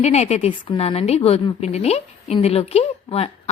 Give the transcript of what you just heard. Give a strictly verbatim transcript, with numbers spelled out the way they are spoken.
పిండిని అయితే తీసుకున్నానండి, గోధుమ పిండిని. ఇందులోకి.